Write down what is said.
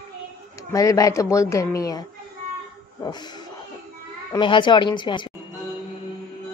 मतलब बाहर तो बहुत गर्मी है। मेरे ख्याल से ऑडियंस भी।